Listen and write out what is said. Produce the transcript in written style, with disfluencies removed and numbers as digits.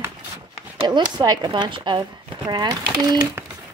It looks like a bunch of crafty.